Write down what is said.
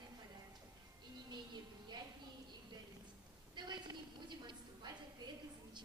Подарки, и не менее приятнее их дарить. Давайте не будем отступать от этой замечательной.